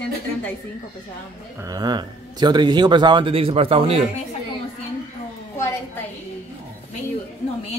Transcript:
135 pesábamos. Ah, 135 pesaba antes de irse para Estados Unidos. Pesa como 140 y no menos.